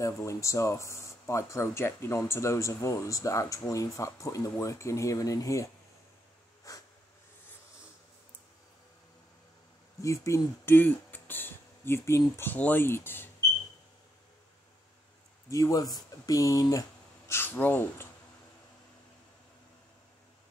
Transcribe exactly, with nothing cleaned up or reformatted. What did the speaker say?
Devil himself by projecting onto those of us that actually in fact putting the work in here and in here. You've been duped. You've been played. You have been trolled.